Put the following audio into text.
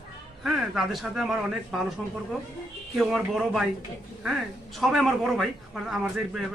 হ্যাঁ, তাদের সাথে আমার অনেক ভালো সম্পর্ক। কেউ আমার বড় ভাই, হ্যাঁ, সবাই আমার বড় ভাই। আমার যে।